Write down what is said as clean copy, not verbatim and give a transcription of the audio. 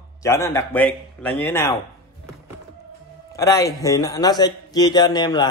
trở nên đặc biệt là như thế nào. Ở đây thì nó sẽ chia cho anh em là.